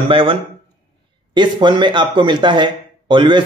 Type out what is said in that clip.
By one. इस phone में आपको मिलता है ऑलवेज।